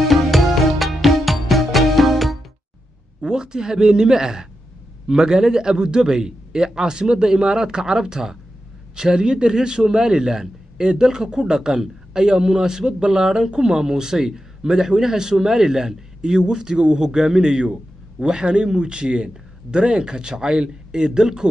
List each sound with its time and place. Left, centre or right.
0.0 s music: centre
3.2 s a man's voice: right